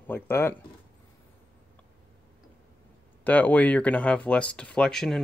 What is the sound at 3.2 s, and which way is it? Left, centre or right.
Speech, centre.